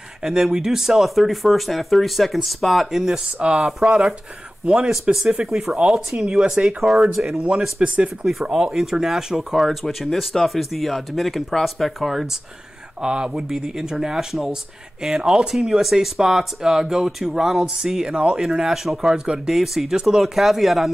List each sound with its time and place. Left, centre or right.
0.2 s speech: centre
3.0 s speech: centre
5.3 s speech: centre
6.8 s speech: centre
7.3 s speech: centre
8.3 s speech: centre
13.0 s speech: centre